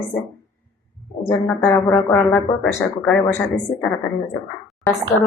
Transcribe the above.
এই জন্য তাড়াহুড়া করার লাগবে, প্রেশার কুকারে বসা দিছি, তাড়াতাড়ি হয়ে যাবে। আজকে।